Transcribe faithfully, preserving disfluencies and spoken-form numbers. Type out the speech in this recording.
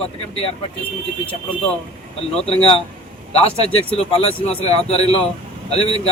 కొత్త కమిటీ ఏర్పాటు చేసుకుని చెప్పి చెప్పడంతో మళ్ళీ నూతనంగా రాష్ట్ర అధ్యక్షులు పల్లా శ్రీనివాసరావు ఆధ్వర్యంలో, అదేవిధంగా.